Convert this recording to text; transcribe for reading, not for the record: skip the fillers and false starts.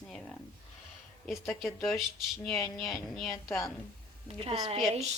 Nie wiem. Jest takie dość nie ten, niebezpieczne.